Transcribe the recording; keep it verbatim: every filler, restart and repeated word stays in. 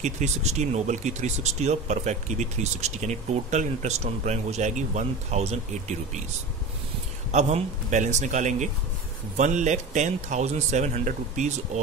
की three sixty, Nobel की three sixty और परफेक्ट की भी थ्री सिक्सटी, यानी total interest on drawing हो जाएगी one thousand eighty rupees. अब हम बैलेंस निकालेंगे। One lakh ten thousand seven hundred rupees.